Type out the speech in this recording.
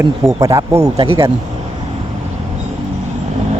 นปลูกประดับบ่รู้จักคือกัน